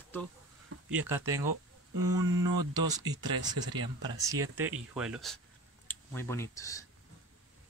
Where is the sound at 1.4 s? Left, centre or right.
Right.